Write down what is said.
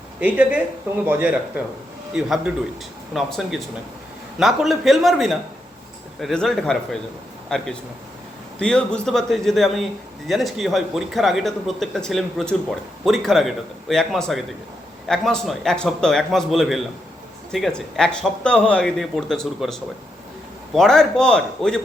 এইটাকে তোমাকে বজায় রাখতে হবে। You have to do it, কোনো অপশান কিছু নয়। না করলে ফেল মারবি না, রেজাল্ট খারাপ হয়ে যাবে, আর কিছু না। তুইও বুঝতে পারতিস যদি আমি, জানিস কি হয়, পরীক্ষার আগেটা তো প্রত্যেকটা ছেলে প্রচুর পড়ে। পরীক্ষার আগেটাতে ওই এক মাস আগে থেকে, এক মাস নয়, এক সপ্তাহ, এক মাস বলে ফেললাম, ঠিক আছে, এক সপ্তাহ আগে থেকে পড়তে শুরু করে সবাই। পড়ার পর ওই যে।